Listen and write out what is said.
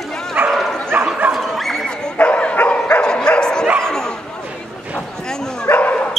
Eno.